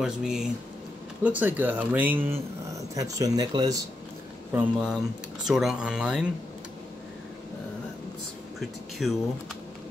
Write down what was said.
Course, we looks like a ring attached to a necklace from Sword Art Online. That's pretty cool.